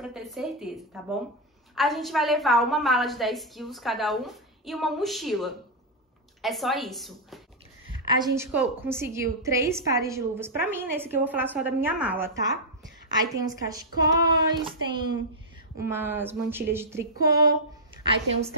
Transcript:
Pra ter certeza, tá bom? A gente vai levar uma mala de 10 quilos cada um e uma mochila. É só isso. A gente conseguiu 3 pares de luvas pra mim, nesse aqui eu vou falar só da minha mala, tá? Aí tem uns cachecóis, tem umas mantilhas de tricô, aí tem uns